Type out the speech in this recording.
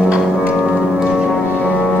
(no speech)